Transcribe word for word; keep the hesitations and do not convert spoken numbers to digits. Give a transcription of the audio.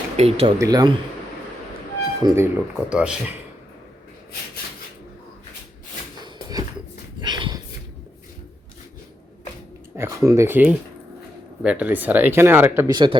এইটাও দিলাম। এখন দিই লোড কত আসে। এখন দেখি ব্যাটারি ছাড়া। এখানে আরেকটা বিষয় থাকে।